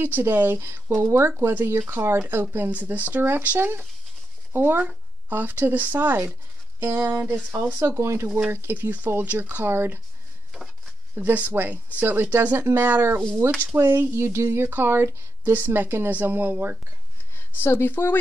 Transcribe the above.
Today will work whether your card opens this direction or off to the side. And it's also going to work if you fold your card this way. So it doesn't matter which way you do your card, this mechanism will work. So before we